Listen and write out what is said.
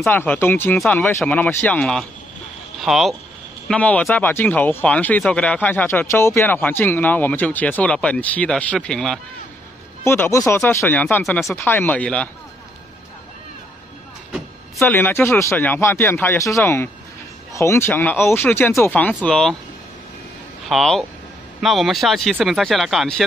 站和东京站为什么那么像了？好，那么我再把镜头环视一周，给大家看一下这周边的环境，那我们就结束了本期的视频了。不得不说，这沈阳站真的是太美了。这里呢就是沈阳饭店，它也是这种红墙的欧式建筑房子哦。好，那我们下期视频再见了，感谢。